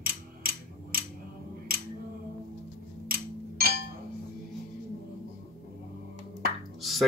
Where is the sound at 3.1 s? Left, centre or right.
Right.